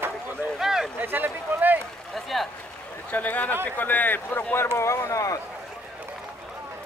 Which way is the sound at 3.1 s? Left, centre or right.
Left.